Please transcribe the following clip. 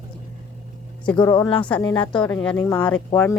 Siguro lang sa ni nato kaning mga requirement.